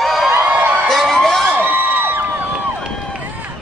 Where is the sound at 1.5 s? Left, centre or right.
Right.